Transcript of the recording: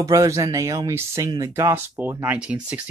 Brothers and Naomi Sing the Gospel, 1960.